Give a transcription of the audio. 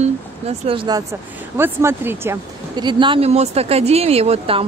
Наслаждаться. Вот смотрите, перед нами мост Академии, вот там.